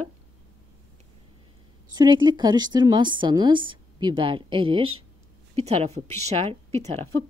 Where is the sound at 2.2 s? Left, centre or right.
Centre.